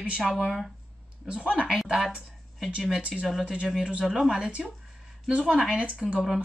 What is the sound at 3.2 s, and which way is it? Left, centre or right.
Speech, centre.